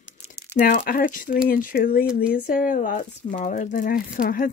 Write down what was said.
Now, actually and truly, these are a lot smaller than I thought.